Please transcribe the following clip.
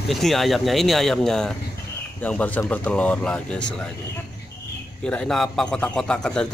Ini ayamnya yang barusan bertelur lah guys lah ini. Kirain apa kotak-kotakan dari.